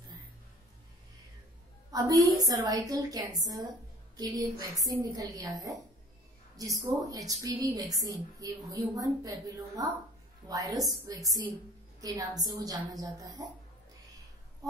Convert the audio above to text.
अभी cervical cancer के लिए एक वैक्सीन निकल गया है जिसको HPV vaccine, ये human papilloma virus vaccine के नाम से वो जाना जाता है।